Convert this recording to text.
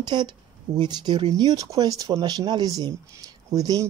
With the renewed quest for nationalism within.